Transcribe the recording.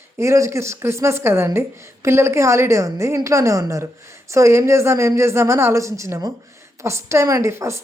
ఈరోజు క్రిస్మస్ కదండి, పిల్లలకి హాలిడే ఉంది, ఇంట్లోనే ఉన్నారు. సో ఏం చేద్దాం ఏం చేద్దామని ఆలోచించినాము. ఫస్ట్ టైం అండి, ఫస్ట్.